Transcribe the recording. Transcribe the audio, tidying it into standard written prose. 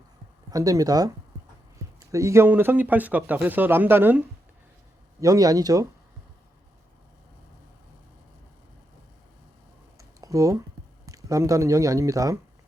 안 됩니다. 이 경우는 성립할 수가 없다. 그래서 람다는 0이 아니죠. 그럼 람다는 0이 아닙니다.